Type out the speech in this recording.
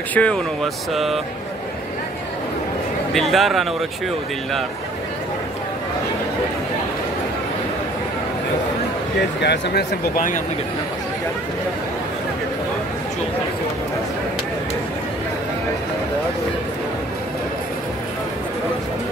شوی و، نو بس دلدار رانه ورک شوی و، دلدار. Gez gelsem ben senin babanın yanına götüreyim.